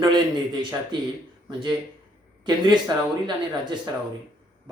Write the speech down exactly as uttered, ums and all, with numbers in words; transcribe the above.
मंडळींनी देशातील, म्हणजे केंद्रीय स्तरावरील आणि राज्यस्तरावरील.